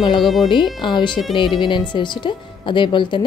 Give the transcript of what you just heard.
മുളക് പൊടി ആവശ്യത്തിന് എരിവിനനുസരിച്ചിട്ട്, അതേപോലെ തന്നെ.